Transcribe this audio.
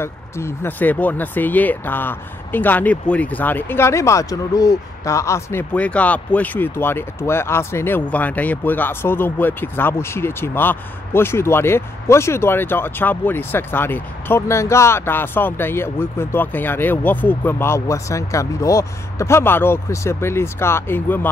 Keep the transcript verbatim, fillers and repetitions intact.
ဒီနှစ်ဆယ်ပေါ့နှစ်ဆယ်ရက်ဒါအင်္ဂါနေ့ပွဲတွေကစားတယ်။အင်္ဂါနေ့မှာကျွန်တော်တို့ဒါအာဆင်နယ်ပွဲကပွဲရွှေ့သွားတဲ့အတွက်အာဆင်နယ်နဲ့ဝူဗာဟန်တန်ရဲ့ပွဲကအစောဆုံးပွဲအဖြစ်ကစားဖို့ရှိတဲ့အချိန်မှာပွဲရွှေ့သွားတယ်။ပွဲရွှေ့သွားတဲ့ကြောင့်အခြားပွဲတွေဆက်ကစားတယ်။ Tottenham ကဒါဆောက်တန်ရဲ့အဝေးကွင်းသွားကန်ရတယ်။ Watford ကွင်းမှာ West Ham ကန်ပြီးတော့တစ်ဖက်မှာတော့ Crystal Palace ကအိမ်ကွင်းမှာ